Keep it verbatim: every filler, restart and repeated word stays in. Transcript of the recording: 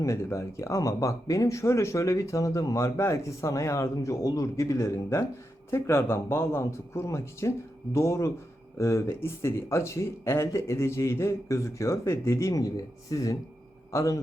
Belki ama bak benim şöyle şöyle bir tanıdığım var, belki sana yardımcı olur gibilerinden tekrardan bağlantı kurmak için doğru e, ve istediği açıyı elde edeceği de gözüküyor ve dediğim gibi sizin aranızda.